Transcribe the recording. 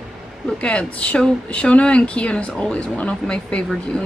Look at Shownu and Kihyun is always one of my favorite units.